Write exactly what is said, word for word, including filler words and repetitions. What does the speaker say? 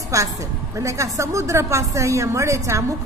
પાસે, એટલે કે આ સમુદ્ર પાસે અહીંયા મળે છે. અમુક.